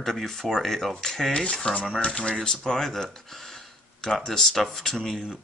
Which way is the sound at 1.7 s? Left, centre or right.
Left.